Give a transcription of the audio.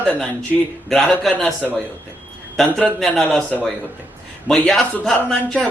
उत्पादनांची ग्राहकांना सवय होते, तंत्रज्ञानाला सवय होते. मग या सुधारणांच्या.